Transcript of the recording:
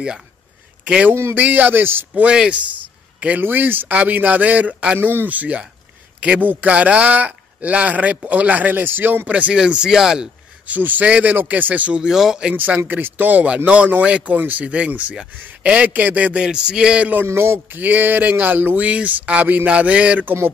Que un día después que Luis Abinader anuncia que buscará la reelección presidencial, sucede lo que se sucedió en San Cristóbal. No, no es coincidencia. Es que desde el cielo no quieren a Luis Abinader como